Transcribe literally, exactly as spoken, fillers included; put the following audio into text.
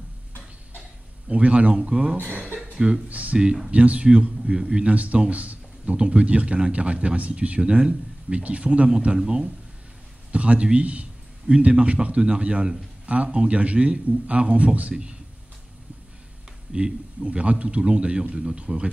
On verra là encore que c'est bien sûr une instance dont on peut dire qu'elle a un caractère institutionnel, mais qui fondamentalement traduit une démarche partenariale à engager ou à renforcer. Et on verra tout au long d'ailleurs de notre réflexion.